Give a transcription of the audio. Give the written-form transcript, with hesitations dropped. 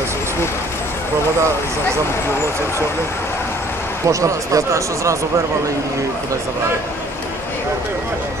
Тут провода замкнуло це все, блядь. Можна, Стас каже, що зразу вирвали і кудись забрали.